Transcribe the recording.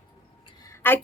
I